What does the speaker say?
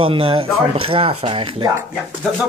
Van begraven eigenlijk. Ja, dat